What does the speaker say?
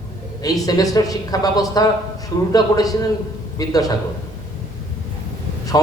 এই সেমেস্টার শিক্ষা ব্যবস্থা শুরুটা করেছিলেন বিদ্যাসাগর।